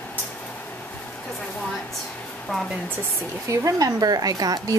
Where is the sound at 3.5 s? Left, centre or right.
Right.